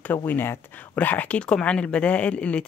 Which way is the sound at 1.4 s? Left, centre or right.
Left.